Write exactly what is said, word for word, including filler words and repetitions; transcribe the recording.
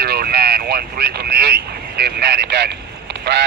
Zero nine one three from the eight, seven ninety dot five.